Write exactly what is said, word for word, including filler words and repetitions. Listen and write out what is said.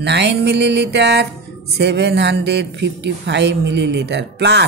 nine millilitre seven hundred fifty five millilitre plus.